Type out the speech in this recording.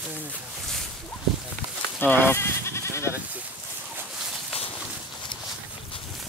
Oh.